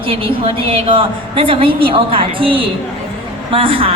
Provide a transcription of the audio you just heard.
AKB48 ก็น่าจะไม่มีโอกาสที่มาหา